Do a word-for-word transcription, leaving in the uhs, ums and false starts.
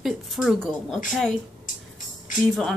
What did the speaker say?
It frugal, okay? Diva on.